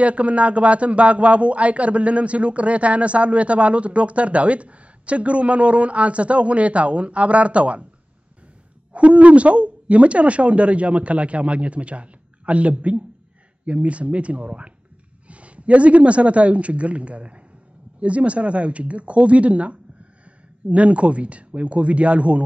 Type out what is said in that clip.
የሕክምና ግብዓትን በአግባቡ አይቀርብልንም ሲሉ ቅሬታ ያነሳሉ የተባሉት ዶክተር ዳዊት ችግሩ መኖሩን አንስተው ሁኔታውን አብራርተዋል። ሁሉም ሰው የመጨረሻውን ደረጃ መከላከያ ማግኘት መቻል አለብኝ የሚል ስሜት ይኖረዋል። የዚህ ግን መሰረታዊውን ችግር ልንገርህ። የዚህ መሰረታዊ ችግር ኮቪድ እና non COVID ወይም ኮቪድ ያልሆኑ